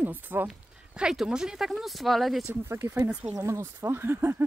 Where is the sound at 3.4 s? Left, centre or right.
Right.